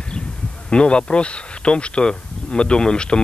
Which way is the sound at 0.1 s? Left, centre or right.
Centre.